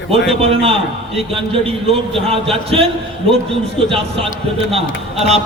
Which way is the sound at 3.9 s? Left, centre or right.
Right.